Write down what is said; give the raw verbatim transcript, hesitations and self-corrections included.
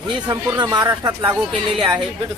ही संपूर्ण महाराष्ट्रात लागू केलेली आहे.